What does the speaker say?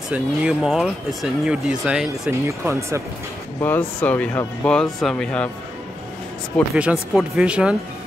It's a new mall, it's a new design, it's a new concept. Buzz, so we have Buzz and we have Sportvision. Sport Vision.